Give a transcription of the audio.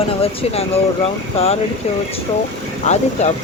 அவனை வச்சு நாங்கள் ஒரு ரவுண்ட் கார் அடிக்க வச்சோம். அதுக்கு.